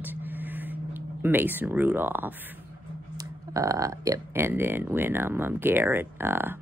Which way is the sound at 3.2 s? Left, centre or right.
Centre.